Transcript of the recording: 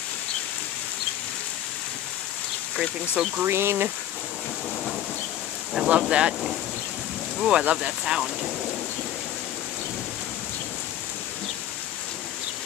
Everything's so green. I love that. Ooh, I love that sound.